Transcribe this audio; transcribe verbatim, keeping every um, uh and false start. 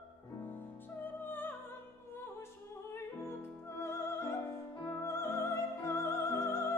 S rám mosolyogtál.